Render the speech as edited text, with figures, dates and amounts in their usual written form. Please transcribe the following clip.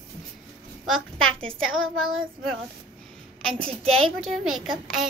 Welcome back to Stellabella's World. And today we're doing makeup, and